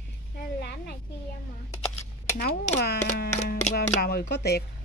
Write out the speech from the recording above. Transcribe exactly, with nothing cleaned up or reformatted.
Nên làm này chi không mà? Nấu uh, bên bà Mười có tiệc.